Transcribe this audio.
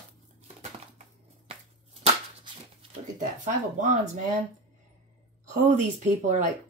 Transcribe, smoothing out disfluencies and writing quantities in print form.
Look at that. Five of Wands, man. Oh, these people are like,